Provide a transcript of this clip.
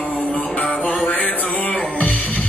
No, I won't wait too long.